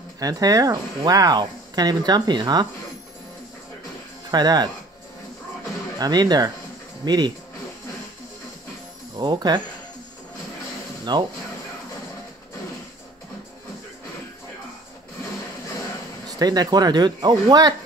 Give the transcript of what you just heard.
Anti-air? Wow. Can't even jump in, huh? Try that. I'm in there. Meaty. Okay. Nope. Stay in that corner, dude. Oh, what?